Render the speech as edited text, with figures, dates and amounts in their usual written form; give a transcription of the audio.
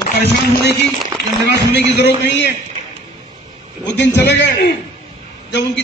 परेशान होने की या निराश होने की जरूरत नहीं है। वो दिन चले गए जब उनकी।